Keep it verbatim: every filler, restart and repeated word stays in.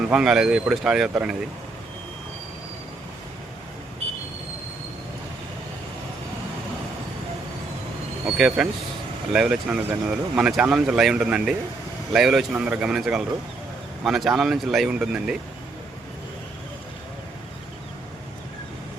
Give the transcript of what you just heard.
Confirm కాలేదు ఎప్పుడు start చేస్తారనేది. ఓకే ఫ్రెండ్స్, లైవ్లో వచ్చినందుకు ధన్యవాదాలు. మన ఛానల్ నుంచి లైవ్ ఉంటుందండి. లైవ్లో వచ్చిన అందరూ గమనించగలరు. మన ఛానల్ నుంచి లైవ్ ఉంటుందండి.